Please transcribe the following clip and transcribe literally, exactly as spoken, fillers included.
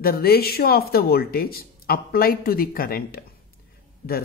The ratio of the voltage applied to the current, the